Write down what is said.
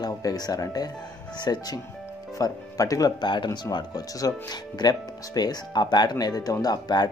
ఎలా ఉపయోగిస్తారంటే searching for particular patterns వాడుకోవచ్చు. So grep space ఆ ప్యాటర్న్ ఏదైతే ఉందో ఆ